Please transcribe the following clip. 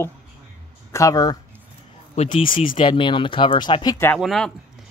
Cover with DC's Deadman on the cover. So I picked that one up.